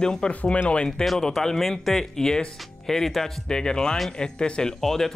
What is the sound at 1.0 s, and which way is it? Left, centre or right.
Speech, centre.